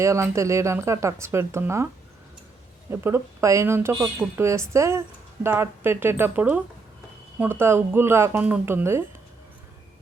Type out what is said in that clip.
వేయాలని తెలియడానికి ఆ టక్స్ పెడుతున్నా. ఇప్పుడు పైనుంచి ఒక కుట్టు వేస్తే డాట్ పెట్టేటప్పుడు ముడత ఉగ్గులు రాకుండా ఉంటుంది.